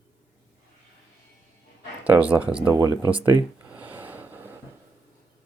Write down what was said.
Теж захист доволі простий.